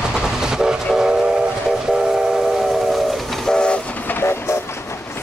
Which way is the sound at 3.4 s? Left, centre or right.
Centre.